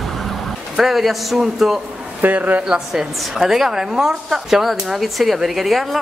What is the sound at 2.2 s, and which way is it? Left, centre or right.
Speech, right.